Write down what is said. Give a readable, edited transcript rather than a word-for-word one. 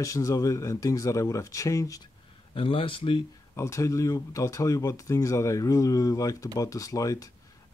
Of it and things that I would have changed. And lastly, I'll tell you about the things that I really, really liked about this light.